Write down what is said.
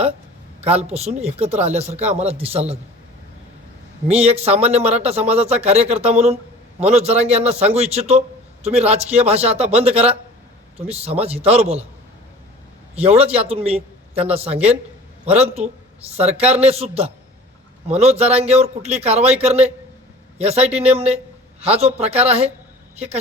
कालपासून एकत्र आल्यासारखं आम्हाला दिसायला लागलं. मी एक सामान्य मराठा समाजाचा कार्यकर्ता म्हणून मनोज जरांगे यांना सांगू इच्छितो, तुम्ही राजकीय भाषा आता बंद करा, तुम्ही समाज हितावर बोला, एवढंच यातून मी त्यांना सांगेन. परंतु सरकारने सुद्धा मनोज जरांगेवर कुठली कारवाई करणे, SIT नेमणे हा जो प्रकार आहे हे.